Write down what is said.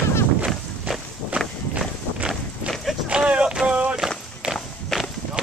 Get your feet up.